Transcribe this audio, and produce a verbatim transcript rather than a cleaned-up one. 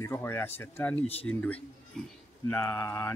Roho ya shetani ishindwe na.